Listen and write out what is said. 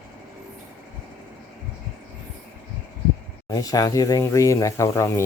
ในเช้าที่เร่งรีบนะครับ เรามี